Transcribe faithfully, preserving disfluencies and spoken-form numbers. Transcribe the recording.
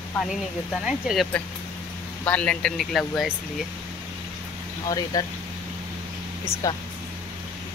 पानी नहीं गिरता ना इस जगह पे, बाहर लेंटर निकला हुआ है इसलिए। और इधर इसका।